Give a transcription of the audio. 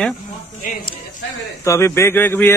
तो अभी बैग वैग भी है।